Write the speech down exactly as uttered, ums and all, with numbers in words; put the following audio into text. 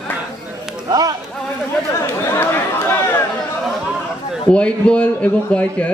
White ball এবং বাইচার।